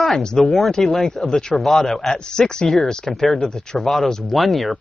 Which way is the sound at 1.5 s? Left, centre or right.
Centre.